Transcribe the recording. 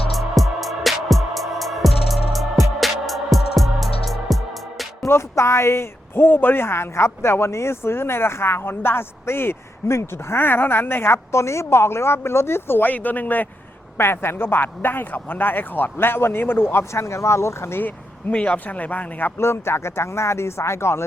รถสไตล์ผู้บริหารครับ แต่วันนี้ซื้อในราคา Honda City 1.5 เท่านั้นนะครับ ตัวนี้บอกเลยว่าเป็นรถที่สวยอีกตัวหนึ่งเลย 800,000 กว่าบาทได้ขับ Honda Accord และวันนี้มาดูออปชันกันว่ารถคันนี้มีออปชันอะไรบ้างนะครับ เริ่มจากกระจังหน้าดีไซน์ก่อนเลย